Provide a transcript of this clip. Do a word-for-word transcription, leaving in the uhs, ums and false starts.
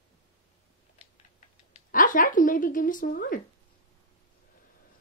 Actually, I can maybe give me some iron.